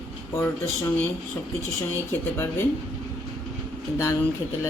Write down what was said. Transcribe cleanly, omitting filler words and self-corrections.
পরোটার সঙ্গে সব কিছুর সঙ্গেই খেতে পারবেন, দারুণ খেতে।